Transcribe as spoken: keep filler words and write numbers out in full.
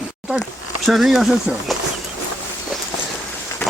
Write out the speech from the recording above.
Tak przeryja, że coś.